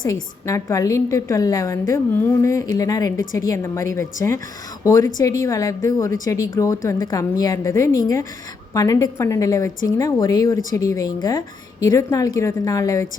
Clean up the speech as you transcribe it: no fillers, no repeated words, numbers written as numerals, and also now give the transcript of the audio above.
Size நான் 12 × 12 வந்து 3 இல்லைனா 2 செடி அந்த மாதிரி வச்சேன். ஒரு செடி வளருது, ஒரு செடி க்ரோத் வந்து கம்மியாக இருந்தது. நீங்கள் 12க்கு 12 வச்சிங்கன்னா ஒரே ஒரு செடி வைங்க. 24க்கு 24 வச்சு.